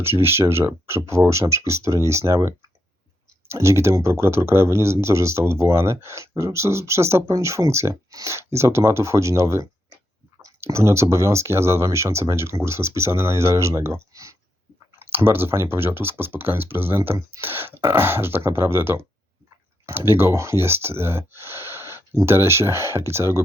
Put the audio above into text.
Oczywiście, że powołał się na przepisy, które nie istniały. Dzięki temu prokurator krajowy nie to, że został odwołany, że przestał pełnić funkcję. I z automatu wchodzi nowy, pełniący obowiązki, a za 2 miesiące będzie konkurs rozpisany na niezależnego. Bardzo fajnie powiedział Tusk po spotkaniu z prezydentem, że tak naprawdę to w jego jest interesie, jak i całego